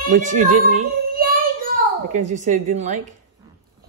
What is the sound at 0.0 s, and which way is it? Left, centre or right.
Speech, centre.